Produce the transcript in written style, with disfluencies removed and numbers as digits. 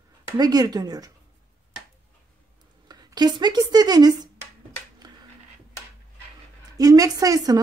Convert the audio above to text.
Ve geri dönüyorum. Kesmek istediğiniz ilmek sayısını